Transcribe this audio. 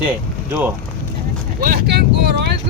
છે. જુઓ.